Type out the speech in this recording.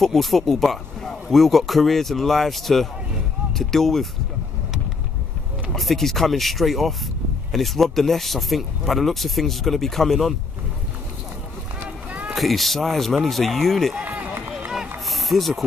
Football's football, but we all got careers and lives to deal with. I think he's coming straight off, and it's Rob Denesh, I think, by the looks of things, is going to be coming on. Look at his size, man. He's a unit. Physical.